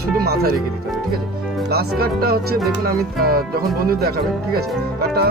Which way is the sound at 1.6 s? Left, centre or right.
Right.